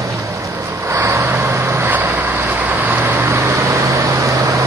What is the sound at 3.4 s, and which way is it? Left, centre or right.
Vehicle, right.